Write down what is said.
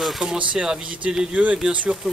Commencer à visiter les lieux et bien sûr tout.